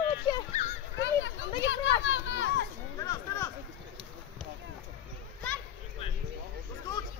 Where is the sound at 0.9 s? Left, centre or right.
Left.